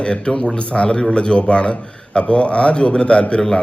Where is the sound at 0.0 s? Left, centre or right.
Left.